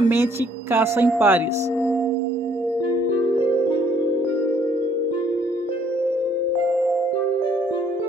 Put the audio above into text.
Caça em pares.